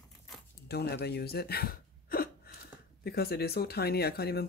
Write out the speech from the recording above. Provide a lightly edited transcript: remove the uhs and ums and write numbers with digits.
Don't ever use it. Because it is so tiny, I can't even